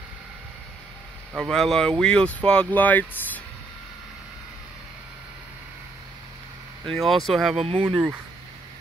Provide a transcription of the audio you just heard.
Have alloy wheels, fog lights, and you also have a moonroof.